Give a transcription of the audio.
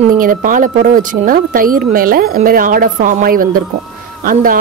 நீங்கள் இந்த பாலை புற வச்சிங்கன்னா தயிர் மேலே இதுமாதிரி ஆடை ஃபார்ம் ஆகி வந்திருக்கும். அந்த